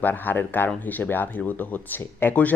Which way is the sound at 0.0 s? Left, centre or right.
Left.